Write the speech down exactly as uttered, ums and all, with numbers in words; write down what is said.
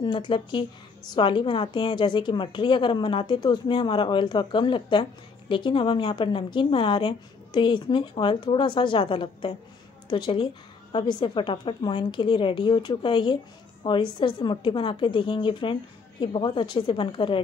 मतलब कि स्वाली बनाते हैं, जैसे कि मठरी अगर हम बनाते हैं तो उसमें हमारा ऑयल थोड़ा कम लगता है, लेकिन अब हम यहाँ पर नमकीन बना रहे हैं तो ये इसमें ऑयल थोड़ा सा ज़्यादा लगता है। तो चलिए अब इसे फटाफट मोयन के लिए रेडी हो चुका है ये। और इस तरह से मुट्ठी बना के देखेंगे फ्रेंड, ये बहुत अच्छे से बनकर रेडी।